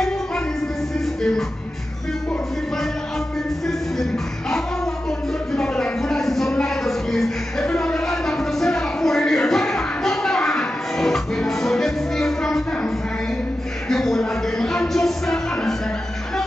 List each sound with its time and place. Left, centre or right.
3.6 s music: centre
5.5 s a sound: centre
13.8 s music: centre